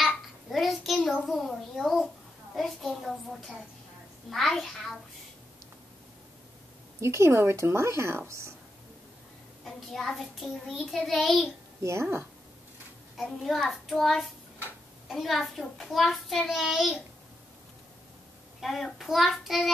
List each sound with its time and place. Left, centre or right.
0.5 s a child's voice: centre
7.0 s speech: right
9.7 s a child's voice: centre
11.8 s a woman's voice: right
13.2 s a child's voice: centre
18.6 s a child's voice: centre